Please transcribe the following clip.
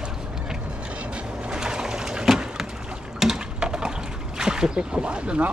I like to not.